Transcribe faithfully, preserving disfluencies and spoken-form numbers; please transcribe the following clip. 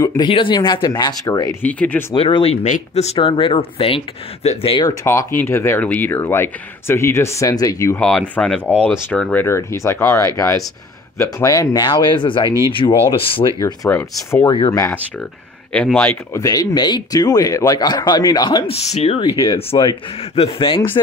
He doesn't even have to masquerade. He could just literally make the Sternritter think that they are talking to their leader. Like, so he just sends a Yuha in front of all the Sternritter, and he's like, all right, guys, the plan now is, is I need you all to slit your throats for your master. And, like, they may do it. Like, I, I mean, I'm serious. Like, the things that